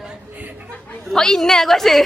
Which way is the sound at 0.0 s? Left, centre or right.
Centre.